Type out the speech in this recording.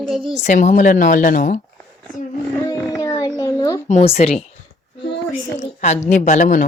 సింహముల నోళ్లను మూసిరి, అగ్ని బలమును.